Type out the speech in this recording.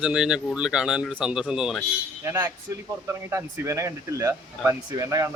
ചെന്ന് കഴിഞ്ഞാൽ കൂടുതൽ കാണാനൊരു സന്തോഷം തോന്നണേ? ഞാൻ ആക്ച്വലി പുറത്തിറങ്ങിയിട്ട് അൻസിബേനെ കണ്ടിട്ടില്ല. അപ്പൊ അൻസിബേനെ.